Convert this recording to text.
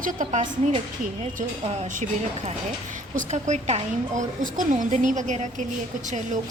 जो तपासनी रखी है, जो शिविर रखा है, उसका कोई टाइम और उसको नोंदनी वगैरह के लिए कुछ लोग